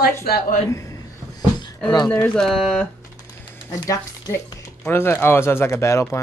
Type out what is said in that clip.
Likes that one. And then there's a duck stick. What is that? Oh, it says like a battle plan.